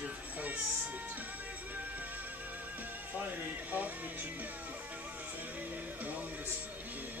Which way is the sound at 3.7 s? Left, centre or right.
Right.